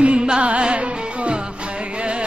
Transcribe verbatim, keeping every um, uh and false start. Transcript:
معاك وحياتي.